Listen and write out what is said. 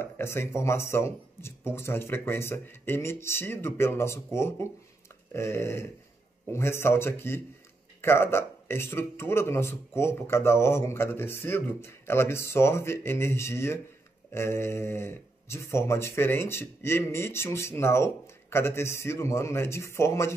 Essa informação de pulso de radiofrequência emitido pelo nosso corpo, um ressalte aqui, cada estrutura do nosso corpo, cada órgão, cada tecido, ela absorve energia de forma diferente e emite um sinal, cada tecido humano, né, de forma